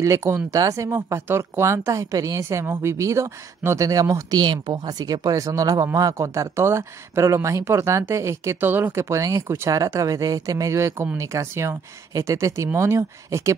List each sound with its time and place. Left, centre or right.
0.0 s speech: right
4.5 s speech: right
8.6 s speech: right
9.1 s speech: right